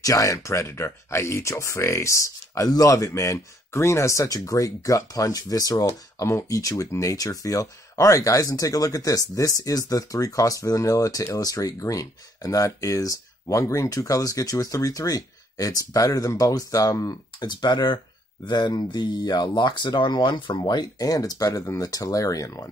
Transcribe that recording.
Giant predator, I eat your face. I love it, man. Green has such a great gut punch, visceral, I'm gonna eat you with nature feel. All right, guys, and take a look at this. This is the 3-cost vanilla to illustrate green, and that is 1 green, 2 colors get you a 3/3. It's better than both. It's better than the Loxodon one from white, and it's better than the Tolarian one.